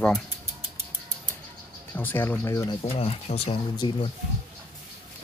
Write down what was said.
Vòng theo xe luôn, bây giờ này cũng là theo xe nguyên zin luôn.